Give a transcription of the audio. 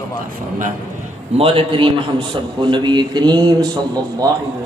अता फरमाए। मौला करीम हम सबको नबी करीम सल्लल्लाहु।